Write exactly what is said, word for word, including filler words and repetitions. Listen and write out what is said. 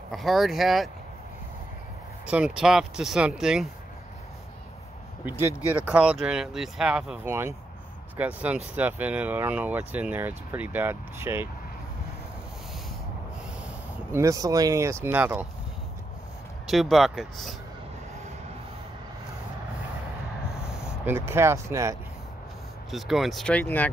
A hard hat, some top to something. We did get a cauldron, at least half of one. It's got some stuff in it. I don't know what's in there. It's pretty bad shape. Miscellaneous metal. Two buckets. And a cast net. Just going straight in that.